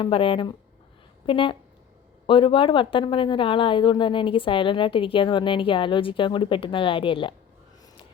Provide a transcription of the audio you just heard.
പറയാനും പിന്നെ ഒരുപാട് വർത്തമാനം പറയുന്ന ഒരാളായതുകൊണ്ട് തന്നെ എനിക്ക് സൈലന്റായിട്ടിരിക്കുക എന്ന് പറഞ്ഞാൽ എനിക്ക് ആലോചിക്കാൻ കൂടി പറ്റുന്ന കാര്യമല്ല.